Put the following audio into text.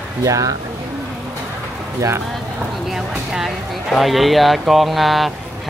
Dạ. Dạ. Nghèo quá trời. Vậy con.